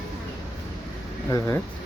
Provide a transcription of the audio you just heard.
Evet.